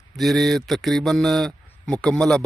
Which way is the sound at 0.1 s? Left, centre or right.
Centre.